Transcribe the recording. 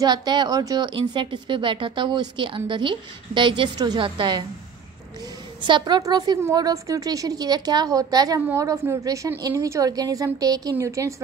जाता है और जो इंसेक्ट इस पे बैठा था वो इसके अंदर ही डाइजेस्ट हो जाता है। सेप्रोट्रोफिक mode of nutrition क्या होता है? जब mode of nutrition in which organism take in nutrients।